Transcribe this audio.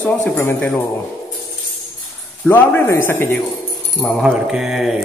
Simplemente lo abre y revisa que llegó. Vamos a ver qué.